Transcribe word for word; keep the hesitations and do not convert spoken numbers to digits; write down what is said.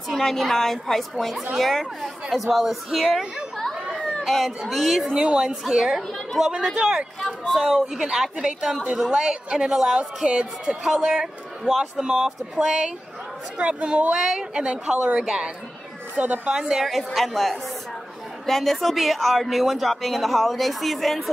two ninety-nine price points here, as well as here. And these new ones here glow in the dark. So you can activate them through the light, and it allows kids to color, wash them off to play, scrub them away, and then color again. So the fun there is endless. Then this will be our new one dropping in the holiday season. So